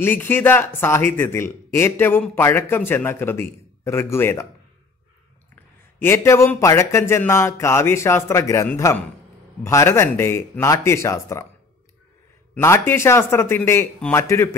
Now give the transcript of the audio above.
ലിഖിത സാഹിത്യത്തിൽ ഏറ്റവും പഴക്കം ചെന്ന കൃതി ഋഗ്വേദം. ഏറ്റവും പഴക്കം ചെന്ന കാവ്യശാസ്ത്ര ഗ്രന്ഥം ഭരതന്റെ നാട്യശാസ്ത്രം. നാട്യശാസ്ത്രത്തിന്റെ മറ്റൊരു